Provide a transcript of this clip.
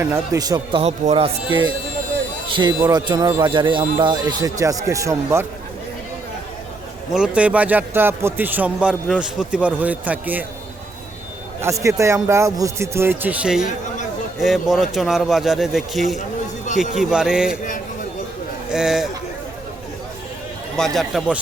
না, 2 সপ্তাহ পর আজকে সেই বড়চওনার বাজারে আমরা এসেছি। আজকে সোমবার। মূলত এই বাজারটা প্রতি সোমবার বৃহস্পতিবার হয়ে থাকে। আজকে তাই আমরা উপস্থিত হয়েছি সেই বড়চনার বাজারে। দেখি কি কি বারে বাজারটা বসে।